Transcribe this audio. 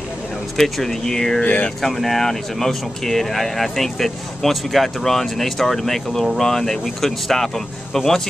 You know, he's pitcher of the year, and he's coming out, and he's an emotional kid, and I think that once we got the runs and they started to make a little run, that we couldn't stop him. But once he